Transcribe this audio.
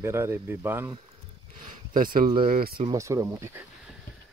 Berare Biban. Stai să-l măsurăm un pic.